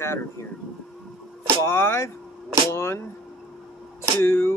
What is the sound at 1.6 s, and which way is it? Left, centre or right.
Speech, left.